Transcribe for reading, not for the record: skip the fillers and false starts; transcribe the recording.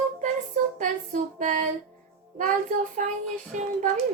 Super, super, super. Bardzo fajnie się bawimy.